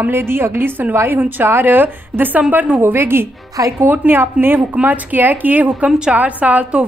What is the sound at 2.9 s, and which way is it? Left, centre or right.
Speech, right.